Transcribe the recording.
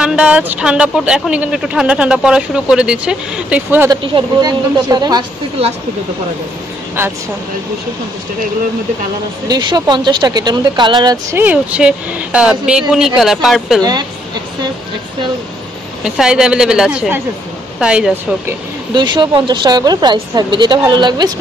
ঠান্ডা ঠান্ডা পড়তে এখনই কিন্তু একটু ঠান্ডা ঠান্ডা পড়া শুরু করে দিচ্ছে। তো এই ফুল হাতার টি শার্টগুলো নিয়ে নিতে পারেন। ফার্স্ট থেকে লাস্ট পর্যন্ত পরা যাবে। আচ্ছা, 250 টাকা। এগুলোর মধ্যে কালার আছে। 250 টাকা। এটার মধ্যে কালার আছে, হচ্ছে বেগুনি colour, purple. XS, XL size available আছে। সাইজ আছে। ওকে, 250 টাকা করে প্রাইস থাকবে। যেটা ভালো লাগবে।